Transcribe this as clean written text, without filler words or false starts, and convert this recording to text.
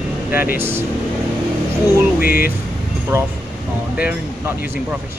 That is full with the broth. No, they're not using broth.